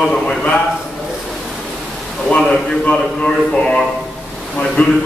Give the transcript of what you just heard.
On my back. I want to give God the glory for my beautiful.